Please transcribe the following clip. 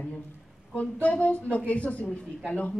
Con todo lo que eso significa, los